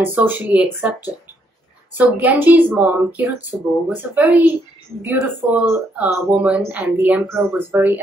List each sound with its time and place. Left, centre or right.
0.0 s speech: centre
2.0 s speech: centre